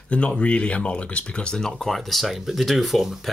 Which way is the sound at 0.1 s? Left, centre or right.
Left.